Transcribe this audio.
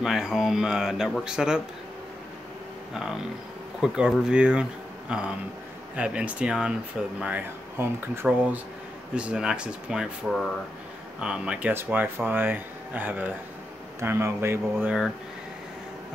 My home network setup. Quick overview. I have Insteon for my home controls. This is an access point for my guest Wi-Fi. I have a Dymo label there.